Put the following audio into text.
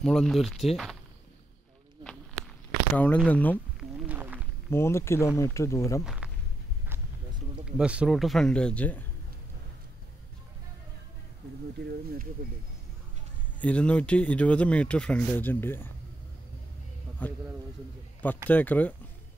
മുളന്തുരുത്തി ടൗണിൽ നിന്നും 3 കിലോമീറ്റർ ദൂരം, bus route frontage 220 metre frontage ഉണ്ട്. 10 ഏക്കർ.